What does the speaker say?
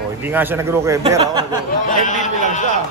Oh, hindi nga siya nag-rookie of the year. Ako MVP lang siya.